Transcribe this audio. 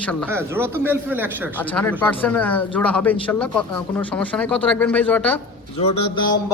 ইনশাল্লাহ। হ্যাঁ, জোড়া তো মেল ফিমেল 100 100। আচ্ছা, 100% জোড়া হবে ইনশাল্লাহ, কোনো সমস্যা নাই। কত রাখবেন ভাই জোড়াটা? জোড়াটার দাম।